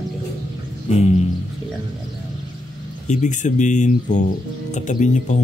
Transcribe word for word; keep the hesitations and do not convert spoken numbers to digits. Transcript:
Mm. Silang dalawa. Ibig sabihin po, katabi niyo pa.